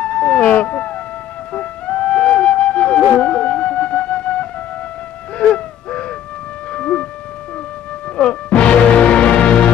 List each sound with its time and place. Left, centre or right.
0.0 s emergency vehicle: left
1.5 s music: left
5.4 s wheeze: left
6.7 s music: left
8.2 s music: left